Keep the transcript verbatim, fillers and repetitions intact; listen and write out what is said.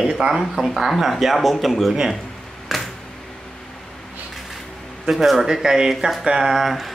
Tám không tám ha, giá bốn trăm rưỡi ngàn. Tiếp theo là cái cây cắt.